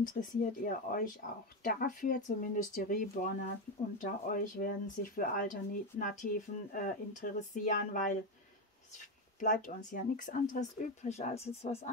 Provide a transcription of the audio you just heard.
Interessiert ihr euch auch dafür? Zumindest die Reborner unter euch werden sich für Alternativen interessieren, weil es bleibt uns ja nichts anderes übrig, als jetzt was